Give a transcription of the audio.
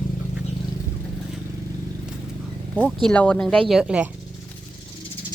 โอ้กิโลหนึ่งได้เยอะเลย